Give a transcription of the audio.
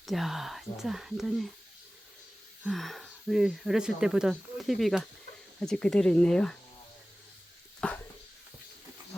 야, 진짜 완전히 우리 어렸을 때 보던 TV가 아직 그대로 있네요.